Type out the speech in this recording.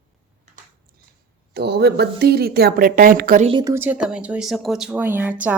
તો હવે બધી રીતે આપણે ટાઈટ કરી લીધું છે. તમે જોઈ શકો છો અહીંયા.